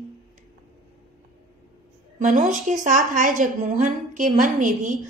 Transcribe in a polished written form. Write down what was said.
मनोज के साथ आए जगमोहन के मन में भी